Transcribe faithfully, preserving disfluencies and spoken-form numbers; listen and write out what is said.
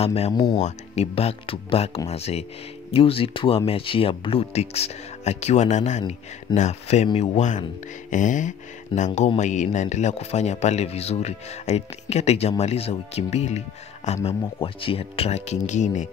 Ameamua ni back to back mazee. Juzi tu ameachia Blue Ticks akiwa na nani? Na Femi One, eh? Na ngoma inaendelea kufanya pale vizuri. I think hata ijamaliza wiki mbili ameamua kuachia track ingine.